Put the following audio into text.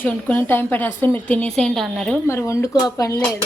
వండుకునే టైం పట్టేస్తే మీరు తినేసేయండి అన్నారు. మరి వండుకో పని లేదు.